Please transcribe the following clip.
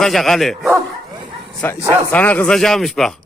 Kızacak Ali. Sana kızacakmış bak.